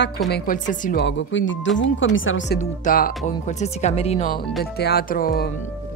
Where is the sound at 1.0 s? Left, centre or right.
Left.